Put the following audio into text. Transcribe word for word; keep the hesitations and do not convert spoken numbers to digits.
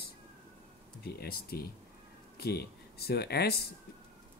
V S T. Okay, so S.